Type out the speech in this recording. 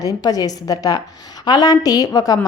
ధరింపజేస్తుందట. అలాంటి ఒక